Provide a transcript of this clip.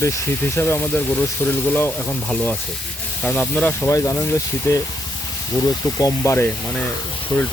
শীত হিসাবে আমাদের গরুর শরীরগুলো এখন ভালো আছে, কারণ আপনারা সবাই জানেন যে শীতে গরু একটু কম বাড়ে, মানে শরীর।